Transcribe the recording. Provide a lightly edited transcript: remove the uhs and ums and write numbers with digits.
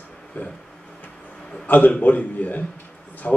예. 아들 머리 위에.